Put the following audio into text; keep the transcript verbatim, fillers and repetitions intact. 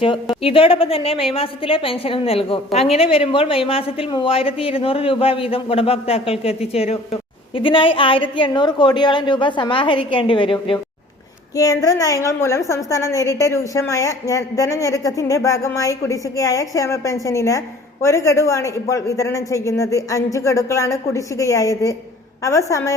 ഇതോടൊപ്പം തന്നെ മെയ് മാസത്തിലെ പെൻഷനും നൽകും. അങ്ങനെ വരുമ്പോൾ മെയ് മാസത്തിൽ മൂവായിരത്തി ഇരുന്നൂറ് രൂപ വീതം ഗുണഭോക്താക്കൾക്ക് എത്തിച്ചേരും. ഇതിനായി ആയിരത്തി എണ്ണൂറ് കോടിയോളം രൂപ സമാഹരിക്കേണ്ടി വരും. കേന്ദ്ര നയങ്ങൾ മൂലം സംസ്ഥാനം നേരിട്ട രൂക്ഷമായ ധനഞ്ഞെരുക്കത്തിന്റെ ഭാഗമായി കുടിശ്ശികയായ ക്ഷേമ പെൻഷനിന് ഒരു ഗഡുവാണ് ഇപ്പോൾ വിതരണം ചെയ്യുന്നത്. അഞ്ചു ഗഡുക്കളാണ് കുടിശ്ശികയായത്. അവ സമയ.